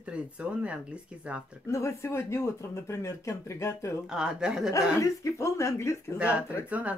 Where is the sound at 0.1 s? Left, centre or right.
Centre.